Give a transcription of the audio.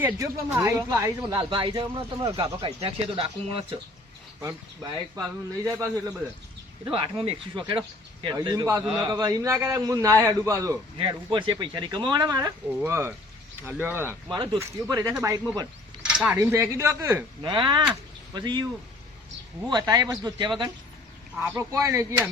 હેડજો પેલા હમણાં આઈ પેલા આઈ છે, લાલભા આઈ છે હમણાં, તમે ગાભા કાઢી નાખશે તો ડાકુ માણસ છે. પણ બાઈક પાછું નહીં જાય પાછું એટલે બધા. એ તો હાથમાં મેક્સી શોખ હેડો. એમ પાછું ન કપાય, એમ ના કરે હું ના હેડું પાછો. હેડ ઉપર છે, પૈસા નહીં કમાવાના મારા. ઓવર હાલ્યો હેડો ના. મારો ધોતી ઉપર રહેતા છે બાઈકમાં પણ. કાઢીને ફેંકી દો કે. ના, પછી હું હતા એ બસ ધોતિયા વગર. આપણો કોઈ નહીં કે.